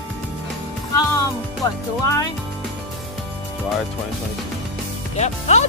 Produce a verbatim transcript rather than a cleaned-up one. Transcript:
Um, what, July? July twenty twenty-two. Yep. Oh,